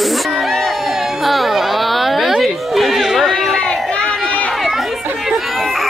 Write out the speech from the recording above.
Aww. Benji, Benji, look.